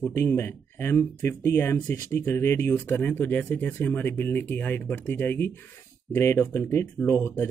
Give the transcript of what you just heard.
Footing में M50 या M60 का ग्रेड यूज़ कर रहे हैं तो जैसे जैसे हमारी बिल्डिंग की हाइट बढ़ती जाएगी grade of concrete लो होता।